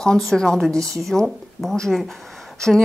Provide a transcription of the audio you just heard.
Prendre ce genre de décision. Bon, je n'ai